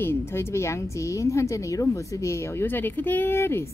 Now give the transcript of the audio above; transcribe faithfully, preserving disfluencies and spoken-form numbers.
저희 집의 양진 현재는 이런 모습이에요. 요 자리 그대로 있어요.